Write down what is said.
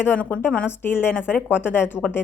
అనుకుంటే మనం స్టీల్దైనా సరే కొత్తది ఒకటి.